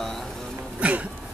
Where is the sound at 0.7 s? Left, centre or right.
Right.